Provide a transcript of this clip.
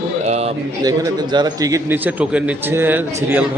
এখানে যারা টিকিট নিচ্ছে, টোকেন নিচ্ছে, সিরিয়াল।